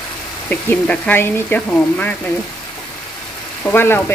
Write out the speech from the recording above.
แต่กลิ่นตะไคร้นี่จะหอมมากเลย เพราะว่าเราไป